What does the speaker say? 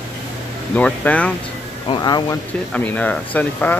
Northbound on I-110, I mean 75.